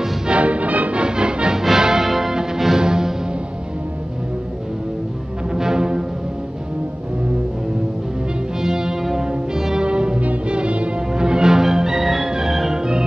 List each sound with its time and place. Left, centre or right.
0.3 s music: right
0.9 s music: right
1.6 s music: centre
2.8 s music: right
5.5 s music: centre
8.5 s brass instrument: right
9.8 s music: right
11.1 s music: right
12.7 s organ: right